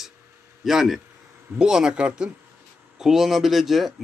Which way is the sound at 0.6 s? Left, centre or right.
Centre.